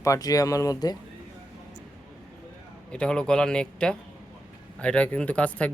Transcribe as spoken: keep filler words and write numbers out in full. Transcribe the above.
পাটিয়ামার মধ্যে। এটা হলো গলার নেকটা, আর এটা কিন্তু কাজ থাকবে।